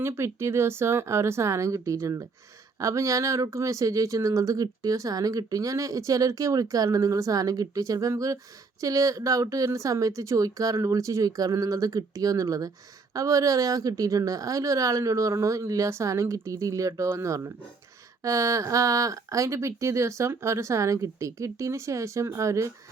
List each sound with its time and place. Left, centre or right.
0.0 s speech: right